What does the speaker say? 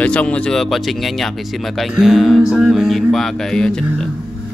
Trong quá trình nghe nhạc thì xin mời các anh cùng nhìn qua cái chất.